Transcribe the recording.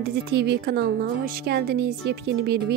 Dizi TV kanalına hoş geldiniz. Yepyeni bir